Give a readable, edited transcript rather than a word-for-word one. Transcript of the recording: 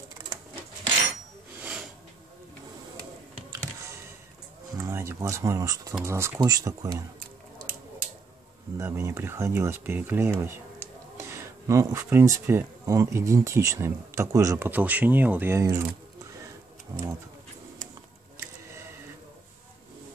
Давайте посмотрим, что там за скотч такой, дабы не приходилось переклеивать. Ну, в принципе, он идентичный, такой же по толщине, вот я вижу. Вот.